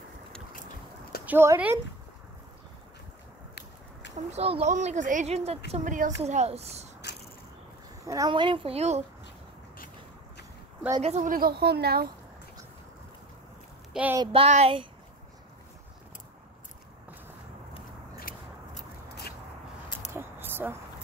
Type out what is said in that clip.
Jordan? I'm so lonely because Adrian's at somebody else's house. And I'm waiting for you. But I guess I'm going to go home now. Okay, bye. Okay, so.